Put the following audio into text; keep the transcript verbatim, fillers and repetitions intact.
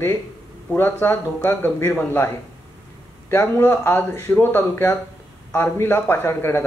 पुराचा धोका गंभीर बनला आहे. त्यामुळं आज शिरोळ तालुक्यात आर्मीला पाचारण करण्यात.